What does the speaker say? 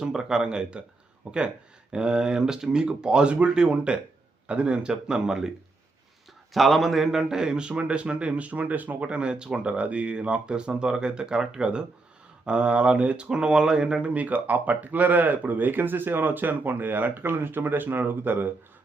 ప్రకారంగా అయితే. Okay, industry మీకు పాసిబిలిటీ ఉంటే, అది నేను చెప్తున్నాను. మళ్ళీ చాలామంది ఏంటంటే ఇన్స్ట్రుమెంటేషన్ అంటే ఇన్స్ట్రుమెంటేషన్ ఒకటే నేర్చుకుంటారు. అది నాకు తెలిసినంత వరకు అయితే కరెక్ట్ కాదు. అలా నేర్చుకున్న వల్ల ఏంటంటే మీకు ఆ పర్టికులర్ ఇప్పుడు వేకెన్సీస్ ఏమైనా వచ్చాయనుకోండి, ఎలక్ట్రికల్ ఇన్స్ట్రుమెంటేషన్ అడుగుతారు.